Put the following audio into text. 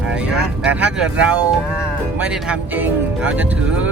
อะไรนะแต่ถ้าเกิดเรา ไม่ได้ทำจริง เราจะถือ